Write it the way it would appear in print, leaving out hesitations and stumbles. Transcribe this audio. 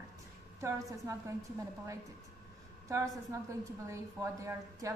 Taurus is not going to manipulate it. Taurus is not going to believe what they are telling.